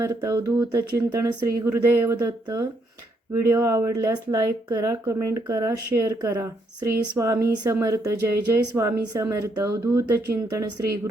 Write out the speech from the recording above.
अवधूत चिंतन श्री गुरुदेव दत्त. व्हिडिओ आवडल्यास लाईक करा, कमेंट करा, शेअर करा. श्री स्वामी समर्थ. जय जय स्वामी समर्थ. अवधूत चिंतन श्री गुरु.